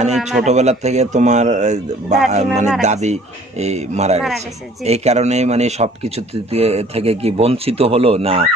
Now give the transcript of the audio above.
মানে ছোটবেলা থেকে তোমার মানে দাদি এই মারা গেছে, এই কারণে মানে সবকিছু থেকে কি বঞ্চিত হলো না?